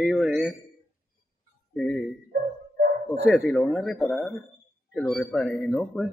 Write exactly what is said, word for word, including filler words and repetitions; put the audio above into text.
Ellos es, eh, o sea, si lo van a reparar, que lo reparen, y no, pues.